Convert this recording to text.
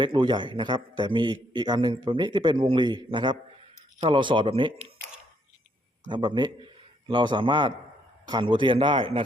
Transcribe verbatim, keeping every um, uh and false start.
ล็กรูใหญ่นะครับ แต่มีอีกอีกอันหนึ่งแบบนี้ที่เป็นวงรีนะครับ ถ้าเราสอดแบบนี้ นะแบบนี้ เราสามารถขันหัวเทียนได้นะ